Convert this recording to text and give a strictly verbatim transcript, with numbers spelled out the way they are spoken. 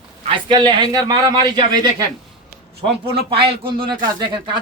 আজকে লেহেঙ্গার মারামারি যাবে, দেখেন সম্পূর্ণ পায়েল কুন্দনের কাজ, দেখেন কাজ।